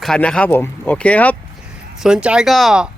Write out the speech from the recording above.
คันนะครับผม โอเคครับ สนใจก็